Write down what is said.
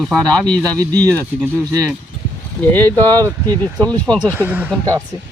আবি যাবি দিয়ে যাচ্ছে, কিন্তু সে এই ধর 30, 40, 50 কেজি মতন কাটছে।